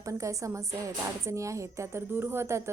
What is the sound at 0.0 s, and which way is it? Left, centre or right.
A woman's voice, right.